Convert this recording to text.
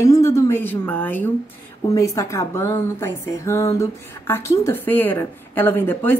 Ainda do mês de maio, o mês tá acabando, tá encerrando. A quinta-feira, ela vem depois.